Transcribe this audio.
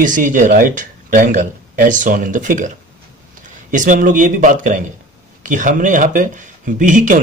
Is a right triangle as shown in the figure. इसमें हम लोग ये भी बात करेंगे कि हमने यहाँ पे बी ही क्यों।